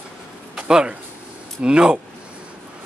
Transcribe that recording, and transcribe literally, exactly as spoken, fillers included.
Butter. No.